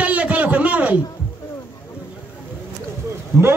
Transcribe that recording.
Galle kala ko noon wayi. Mbo.